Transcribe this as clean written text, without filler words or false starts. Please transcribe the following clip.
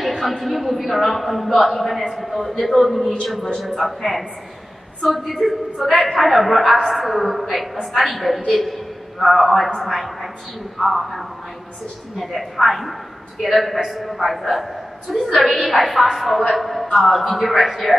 They continue moving around a lot, even as little miniature versions of clams. So that kind of brought us to like a study that we did, or at least my team, my research team at that time, together with my supervisor. So this is a really like fast forward video right here.